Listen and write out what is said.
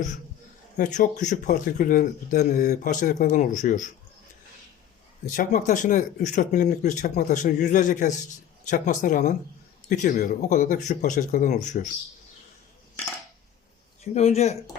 Ve çok küçük partiküllerden, parçacıklardan oluşuyor. Çakmak taşını 3-4 milimlik bir çakmak taşını yüzlerce kez çakmasına rağmen bitirmiyor. O kadar da küçük parçacıklardan oluşuyor. Şimdi önce